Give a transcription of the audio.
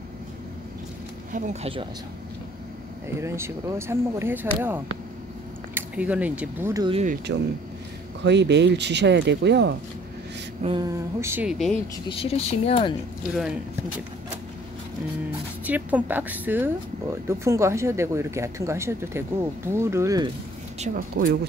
화분 가져와서 이런 식으로 삽목을 해서요. 이거는 이제 물을 좀 거의 매일 주셔야 되고요. 혹시 매일 주기 싫으시면 이런 이제 스티로폼 박스 뭐 높은 거 하셔도 되고 이렇게 얕은 거 하셔도 되고, 물을 쳐갖고 요거.